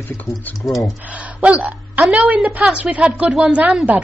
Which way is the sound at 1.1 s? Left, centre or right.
Centre.